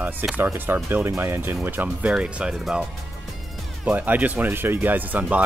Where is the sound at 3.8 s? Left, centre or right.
Right.